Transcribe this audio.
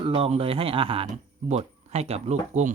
ลองเลยให้อาหารบดให้กับลูกกุ้ง